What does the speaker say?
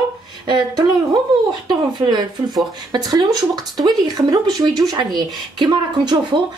طلعوهم وحطوهم في ال four، ما تخليهمش وقت طويل يخمروا باش ما يجوش عاليين. كيما راكم تشوفوا.